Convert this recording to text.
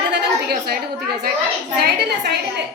തന്നെ കുത്തിക്കോ, സൈഡ് കുത്തിക്കോ, സൈഡില് സൈഡില്.